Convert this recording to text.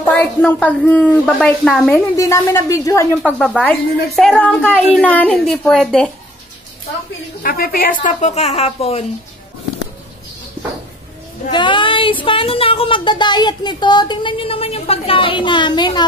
Part ng pagbabike namin, hindi namin nabidyohan yung pagbabike. Pero ang kainan, hindi pwede. Happy Fiesta po kahapon. Guys, paano na ako magda-diet nito? Tingnan nyo naman yung pagkain namin.